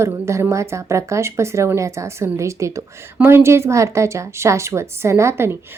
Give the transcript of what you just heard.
करून धर्माचा प्रकाश पसरवण्याचा संदेश देतो. म्हणजेच भारताच्या शाश्वत सनातनी.